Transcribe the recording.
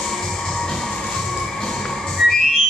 (no speech)